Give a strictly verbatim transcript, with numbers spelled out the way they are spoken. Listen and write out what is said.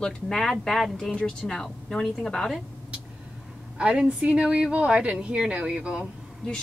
Looked mad, bad, and dangerous to know. Know anything about it? I didn't see no evil, I didn't hear no evil. You